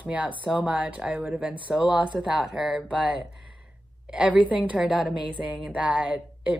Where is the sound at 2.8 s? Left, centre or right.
Right.